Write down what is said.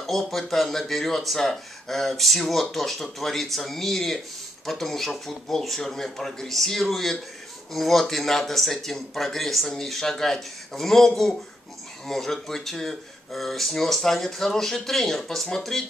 Опыта наберется всего то, что творится в мире, потому что футбол все время прогрессирует. Вот, и надо с этим прогрессом и шагать в ногу. Может быть, с него станет хороший тренер. Посмотрите.